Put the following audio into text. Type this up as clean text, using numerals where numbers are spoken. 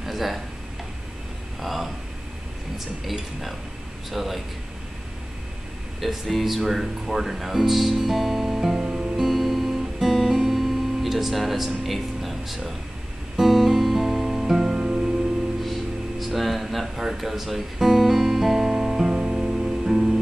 As a, I think it's an eighth note. So like, if these were quarter notes, he does that as an eighth note. So then that part goes like.